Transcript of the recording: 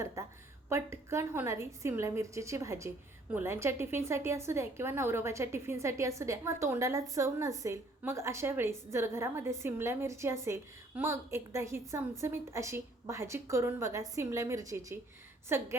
करता पटकन होणारी सिमला मिरचीची भाजी मुलांच्या टिफिनसाठी असू द्या किंवा नवरोबाच्या टिफिनसाठी असू द्या किंवा तोंडाला चव नसेल, मग अशा वेळेस जर घरामध्ये सिमला मिरची असेल मग एकदा ही चमचमीत अशी भाजी करून बघा सिमला मिरचीची. सगळ्या.